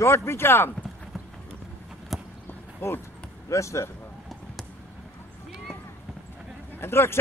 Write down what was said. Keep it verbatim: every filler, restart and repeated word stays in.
George, bied je aan. Goed, rustig. En druk.